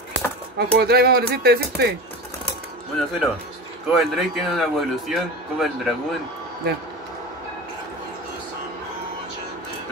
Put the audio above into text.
Vamos, Cobalt Drake, vamos, resiste, resiste. 1-0. Cobalt Drake tiene una evolución, Cobalt Dragoon. Ya.